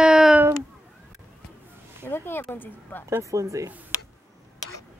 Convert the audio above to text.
You're looking at Lindsay's butt. That's Lindsay.